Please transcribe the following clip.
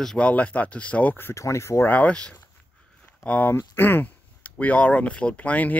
As well, left that to soak for 24 hours. We are on the floodplain here.